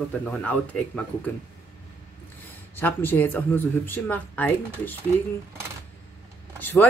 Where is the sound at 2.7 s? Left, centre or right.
Centre.